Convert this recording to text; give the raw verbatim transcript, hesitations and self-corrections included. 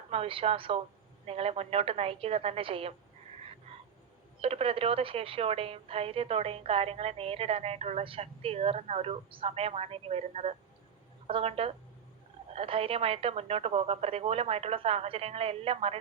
ആത്മവിശ്വാസവും നിങ്ങളെ മുന്നോട്ട് നയിക്കുക തന്നെ ചെയ്യും. ഒരു പ്രതിരോധ ശേഷിയോടെയും ധൈര്യത്തോടെയും കാര്യങ്ങളെ നേരിടാനായിട്ടുള്ള ശക്തി ഏറുന്ന ഒരു സമയമാണ് ഇനി വരുന്നത്. അതുകൊണ്ട് ധൈര്യമായിട്ട് മുന്നോട്ട് പോകാം. പ്രതികൂലമായിട്ടുള്ള സാഹചര്യങ്ങളെല്ലാം മറി.